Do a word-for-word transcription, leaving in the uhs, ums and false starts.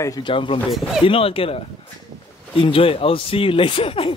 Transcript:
If you jump from there. You know what, Kela? Enjoy. I'll see you later.